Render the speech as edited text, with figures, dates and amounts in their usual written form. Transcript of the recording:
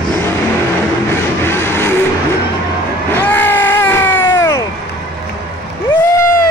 Oh! Woo!